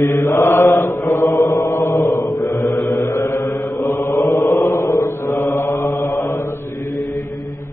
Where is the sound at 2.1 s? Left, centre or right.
Left.